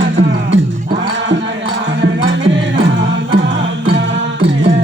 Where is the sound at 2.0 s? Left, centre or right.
Right.